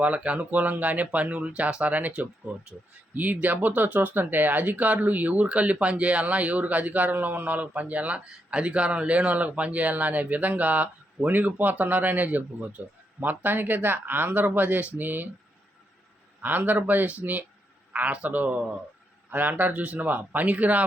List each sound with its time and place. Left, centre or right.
0.0 s speech: right
16.4 s speech: right